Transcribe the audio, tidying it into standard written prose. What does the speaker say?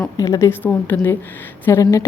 నిలదీస్తూ ఉంటుంది. శరణ్య.